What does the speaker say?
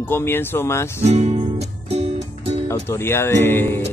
Comienzo más, autoría de